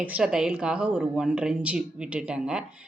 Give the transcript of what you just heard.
Extra தையலுக்காக ஒரு 1.5 inch விட்டுட்டேங்க.